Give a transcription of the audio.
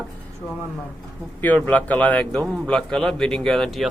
Pure black colour, একদম black colour, breeding guarantee.